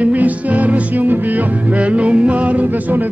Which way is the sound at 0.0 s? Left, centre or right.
Right.